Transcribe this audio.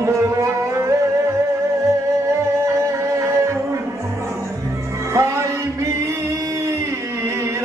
Dolor. Ay, mira.